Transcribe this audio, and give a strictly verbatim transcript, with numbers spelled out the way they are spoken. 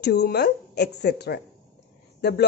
tumor, et cetera. The